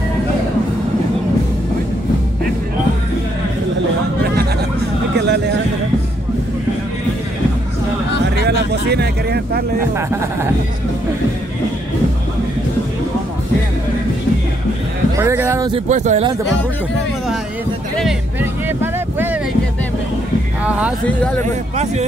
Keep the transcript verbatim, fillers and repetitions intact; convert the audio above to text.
Es que la Alejandra. Arriba de la bocina quería sentar, le dijo. Oye, quedaron sin puesto adelante, por bulto. Pero en ese paro puede ver que te. Ajá, sí, dale pues.